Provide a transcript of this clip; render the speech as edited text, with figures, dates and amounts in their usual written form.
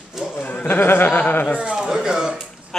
Uh-oh. Look out.